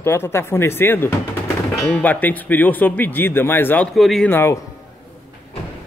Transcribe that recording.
Toyota está fornecendo um batente superior sob medida, mais alto que o original.